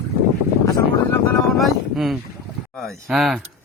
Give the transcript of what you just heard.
আসল করে দিলাম তাহলে বাবন ভাই। ভাই। হ্যাঁ।